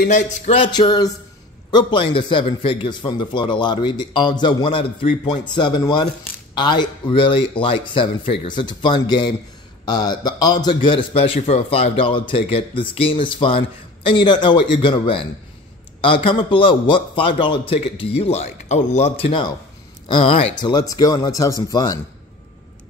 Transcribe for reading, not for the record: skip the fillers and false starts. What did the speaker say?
Night Scratchers. We're playing the 7 figures from the Florida Lottery. The odds are 1 out of 3.71. I really like 7 figures. It's a fun game. The odds are good, especially for a $5 ticket. This game is fun, and you don't know what you're going to win. Comment below, what $5 ticket do you like? I would love to know. All right, so let's go and let's have some fun.